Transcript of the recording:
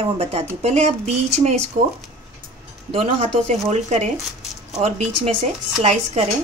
वो बताती हूँ। पहले आप बीच में इसको दोनों हाथों से होल्ड करें और बीच में से स्लाइस करें।